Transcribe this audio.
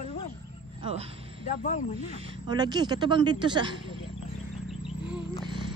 Oh. Davao man na. Oh lagi katubang dito sa.